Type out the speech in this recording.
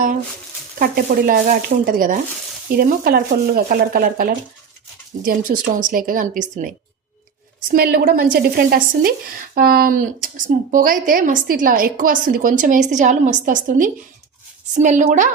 కట్టె పొడిలాగా అట్లా ఉంటుంది కదా. ఇదేమో కలర్ఫుల్గా colour colour colour Gems stones లెక్క కనిపిస్తున్నాయి. స్మెల్ కూడా మంచిగా డిఫరెంట్ వస్తుంది. పొగ అయితే మస్తు ఇట్లా ఎక్కువ వస్తుంది, కొంచెం వేస్తే చాలు మస్తు వస్తుంది. స్మెల్ కూడా.